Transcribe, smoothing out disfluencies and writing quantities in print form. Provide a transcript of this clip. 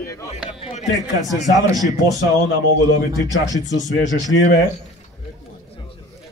Tek kad se završi posao, onda mogu dobiti čašicu svježe šljive.